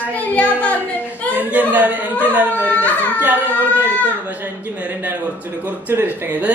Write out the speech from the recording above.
എനിക്കെന്തായാലും Mirinda, എനിക്കത് ഓളത് എടുക്കുന്നു. പക്ഷെ എനിക്ക് മെറിൻഡാണ് കുറച്ചുകൂടി ഇഷ്ടം.